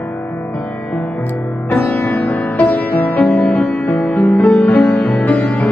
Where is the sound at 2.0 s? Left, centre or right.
Left.